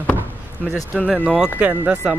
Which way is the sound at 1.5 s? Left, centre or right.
Centre.